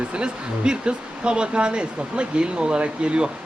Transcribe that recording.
Bir kız tabakhane esnafına gelin olarak geliyor.